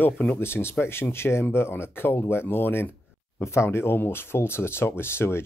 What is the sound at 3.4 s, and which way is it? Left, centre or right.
Speech, left.